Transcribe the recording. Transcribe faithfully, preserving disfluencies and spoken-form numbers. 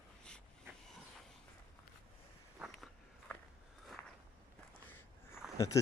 Это.